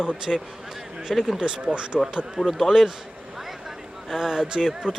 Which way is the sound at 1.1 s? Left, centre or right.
Centre.